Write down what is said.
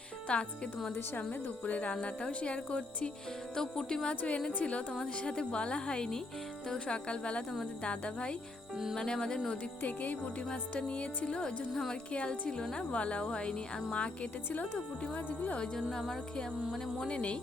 তো আজকে তোমাদের সামনে দুপুরে রান্নাটাও শেয়ার করছি। তো পুঁটি মাছও এনেছিল, তোমাদের সাথে বলা হয়নি। তো সকালবেলা তোমাদের দাদা ভাই মানে আমাদের নদীর থেকেই পুঁটি মাছটা নিয়েছিল, ওই জন্য আমার খেয়াল ছিল না, বলাও হয়নি। আর মা কেটেছিল তো পুঁটি মাছগুলো, ওই জন্য আমার মানে মনে নেই।